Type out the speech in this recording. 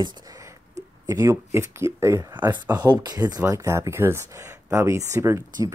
I hope kids like that, because that'll be super duper.